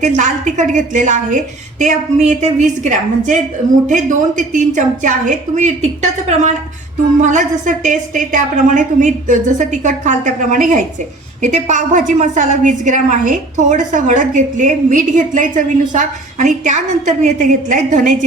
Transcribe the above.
ते लाल तिखट घेतलेलं आहे, ते मी इथे 20 ग्रॅम म्हणजे मोठे 2 ते 3 चमचे आहेत. तुम्ही तिखटाचं प्रमाण तुम्हाला जसं टेस्ट आहे त्याप्रमाणे तुम्ही जसं तिखट खाल त्याप्रमाणे घ्यायचे. इथे पावभाजी मसाला 20 ग्रॅम आहे, थोडंसं हळद घेतली आहे, मीठ घेतलंय चवीनुसार आणि त्यानंतर मी इथे घेतलंय धने.